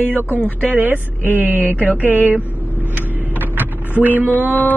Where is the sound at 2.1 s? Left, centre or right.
Right.